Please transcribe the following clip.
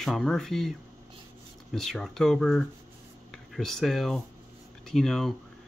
Sean Murphy, Mr. October, got Chris Sale, Patino.